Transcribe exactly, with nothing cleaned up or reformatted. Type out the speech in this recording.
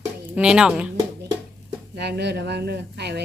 ในน้องนะ ระวังเด้อระวังเด้อให้ไว้.